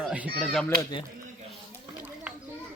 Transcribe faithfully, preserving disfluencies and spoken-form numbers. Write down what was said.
इकडे जमले होते.